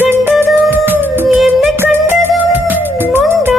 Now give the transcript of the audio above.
கண்டதும் என்னை கண்டதும்.